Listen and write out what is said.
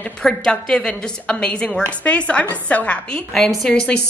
productive and just amazing workspace. So I'm just so happy. I am seriously